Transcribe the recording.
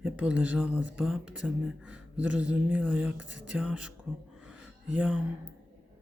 Я полежала з бабцями, зрозуміла, як це тяжко. Я.